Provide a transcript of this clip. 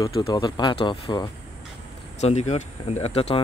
Go to the other part of Chandigarh, and at that time.